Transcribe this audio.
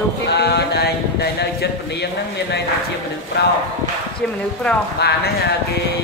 ដែលនៅចិត្តពនាងហ្នឹងមានន័យថាជាមនុស្សប្រុស ជាមនុស្សប្រុស បាទហ្នឹងគេ។